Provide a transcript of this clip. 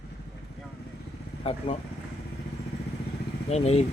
คักเนาะ ยังไหน